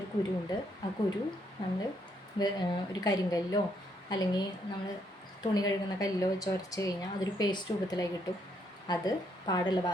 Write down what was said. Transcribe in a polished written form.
കുരുണ്ട്. ആ കുരു നമ്മൾ ഒരു കരിങ്കല്ലിലോ അല്ലെങ്കിൽ നമ്മൾ തുണി കഴുകുന്ന കല്ലിലോ വെച്ച് ഉരച്ച് കഴിഞ്ഞാൽ അതൊരു പേസ്റ്റ് രൂപത്തിലായി കിട്ടും. അത് പാടുള്ള.